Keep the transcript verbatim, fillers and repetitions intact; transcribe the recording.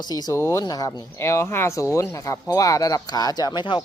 สี่สิบ นะครับนี่ L ห้าสิบ นะครับ เพราะว่าระดับขาจะไม่เท่า